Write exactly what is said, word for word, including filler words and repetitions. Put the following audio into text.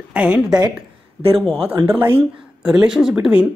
And that there was underlying relationship between.